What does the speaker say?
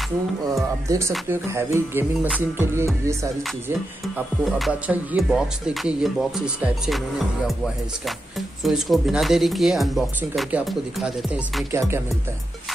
सो आप देख सकते हो एक heavy gaming machine के लिए ये सारी चीज़ें आपको। अब अच्छा ये बॉक्स देखिए, ये बॉक्स इस टाइप से इन्होंने दिया हुआ है इसका। सो इसको बिना देरी किए अनबॉक्सिंग करके आपको दिखा देते हैं इसमें क्या क्या मिलता है।